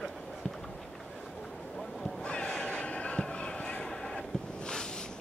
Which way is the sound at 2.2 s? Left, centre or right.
Centre.